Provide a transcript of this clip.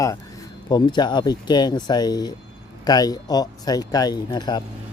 ผมจะเอาไปแกงใส่ ไก่เอาะใส่ไก่นะครับ